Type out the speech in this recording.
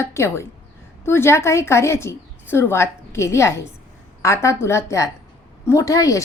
शक्य होईल. तू ज्या काही कार्याची सुरुवात केली आहेस, आता तुला त्यात मोठ्या यश.